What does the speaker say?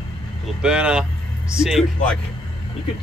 Little burner, sink. You could